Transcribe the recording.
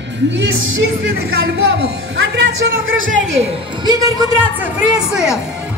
Бесчисленных альбомов. Отряд женокружений. Игорь Кудрявцев, приветствуем!